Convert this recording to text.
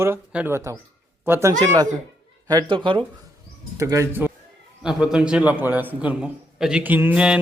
હેડ બતાવું પતંગ કેટલા છે. હેડ તો ખરું. તો ગાઈસ, જો આ પતંગ કેટલા પડ્યા છે ઘરમાં હજી કિન્ને.